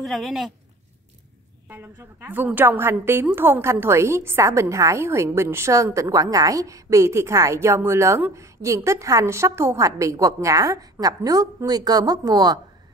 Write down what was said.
Vùng trồng hành tím thôn Thanh Thủy, xã Bình Hải, huyện Bình Sơn, tỉnh Quảng Ngãi bị thiệt hại do mưa lớn, diện tích hành sắp thu hoạch bị quật ngã, ngập nước, nguy cơ mất mùa.